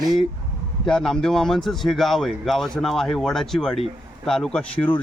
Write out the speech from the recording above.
आणि त्या नामदेव मामांचंच हे गाव आहे. गावाचं नाव आहे वडाचीवाडी, तालुका शिरूर.